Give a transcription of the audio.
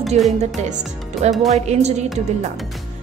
During the test to avoid injury to the lung.